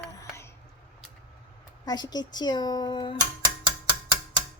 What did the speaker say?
맛있겠지요.